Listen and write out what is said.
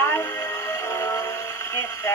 Yes, sir.